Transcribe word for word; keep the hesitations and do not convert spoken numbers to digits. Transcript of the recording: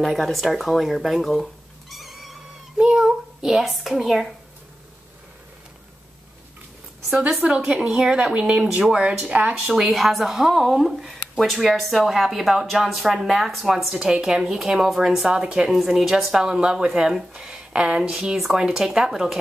I gotta start calling her Bengal. Meow. Yes, come here. So this little kitten here that we named George actually has a home, which we are so happy about. John's friend Max wants to take him. He came over and saw the kittens and he just fell in love with him. And he's going to take that little kitten.